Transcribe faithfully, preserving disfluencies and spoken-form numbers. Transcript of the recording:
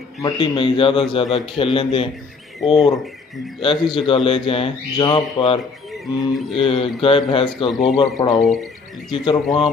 मिट्टी में ज़्यादा से ज़्यादा खेलने दें और ऐसी जगह ले जाएं जहाँ पर गाय भैंस का गोबर पड़ा हो, इसी तरह वहाँ।